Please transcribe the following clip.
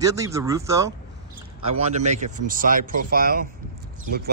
Did leave the roof though. I wanted to make it from side profile, look